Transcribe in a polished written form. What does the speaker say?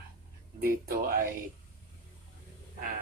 Dito ay